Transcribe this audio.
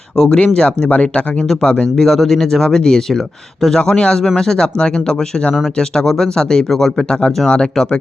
অগ্রিম যে আপনি বাড়ির টাকা কিন্তু পাবেন, বিগত দিনে যেভাবে দিয়েছিল। তো যখনই আসবে মেসেজ আপনারা কিন্তু অবশ্যই জানানোর চেষ্টা করবেন। সাথে এই প্রকল্পের টাকার জন্য আরেকটু অপেক্ষা।